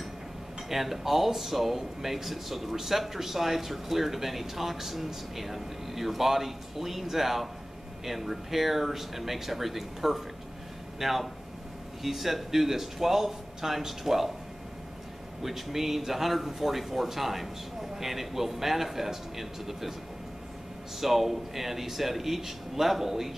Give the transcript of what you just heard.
And also makes it so the receptor sites are cleared of any toxins and your body cleans out and repairs and makes everything perfect. Now, he said to do this 12 times 12, which means 144 times, and it will manifest into the physical. So, and he said each level, each